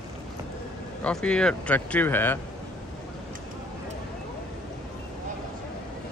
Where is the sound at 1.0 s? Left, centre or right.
Centre.